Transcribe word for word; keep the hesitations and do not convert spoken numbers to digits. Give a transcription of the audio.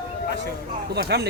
তোমার সামনে।